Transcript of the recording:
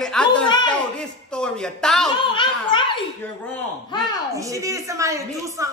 I done told this story 1,000 times. No, I'm right. You're wrong. How? She needed somebody to do something.